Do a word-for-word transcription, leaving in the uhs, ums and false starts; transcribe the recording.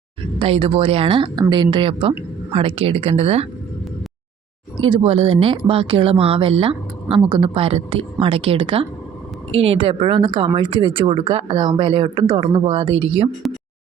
ദാ ഇതുപോലെയാണ് നമ്മുടെ ഇണ്ടയപ്പം മടക്കിയെടുക്കേണ്ടത്. ഇതുപോലെ തന്നെ ബാക്കിയുള്ള മാവെല്ലാം നമുക്കൊന്ന് പരത്തി മടക്കിയെടുക്കാം. ഇനി ഇത് എപ്പോഴും ഒന്ന് കമഴ്ത്തി വെച്ച് കൊടുക്കുക. അതാവുമ്പോൾ ഇലയൊട്ടും തുറന്നു പോകാതെ ഇരിക്കും.